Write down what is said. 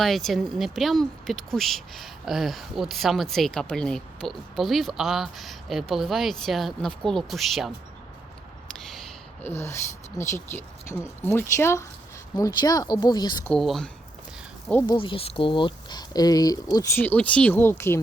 Не прям під кущ, от саме цей капельний полив, а поливається навколо куща. Значить, мульча обов'язково. Обов'язково. Оці голки.